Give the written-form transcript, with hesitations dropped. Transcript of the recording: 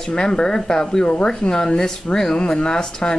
Remember, but we were working on this room when last time.